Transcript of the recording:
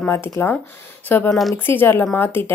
மாற்றிக்கலாம். ஸோ இப்போ நான் மிக்சி ஜாரில் மாற்றிட்டேன்.